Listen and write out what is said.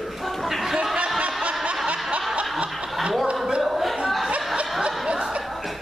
More for Bill.